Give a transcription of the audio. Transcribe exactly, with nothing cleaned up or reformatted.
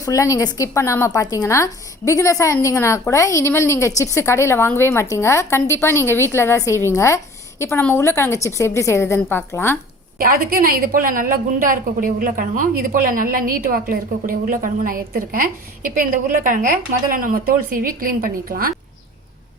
ஃபுல்லாக நீங்கள் ஸ்கிப் பண்ணாமல் பார்த்தீங்கன்னா, பிகினர்ஸாக இருந்தீங்கன்னா கூட இனிமேல் நீங்கள் சிப்ஸ் கடையில் வாங்கவே மாட்டீங்க. கண்டிப்பாக நீங்கள் வீட்டில் தான் செய்வீங்க. இப்போ நம்ம உருளைக்கிழங்கு சிப்ஸ் எப்படி செய்கிறதுன்னு பார்க்கலாம். அதுக்கு நான் இது போல் நல்லா குண்டாக இருக்கக்கூடிய உருளைக்கிழங்கும், இது போல் நல்லா நீட்டு வாக்கில் இருக்கக்கூடிய உருளைக்கிழங்கும் நான் எடுத்திருக்கேன். இப்போ இந்த உருளைக்கிழங்கை முதல்ல நம்ம தோல் சீவி க்ளீன் பண்ணிக்கலாம்.